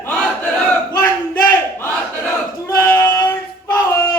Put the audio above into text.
Vande Students power.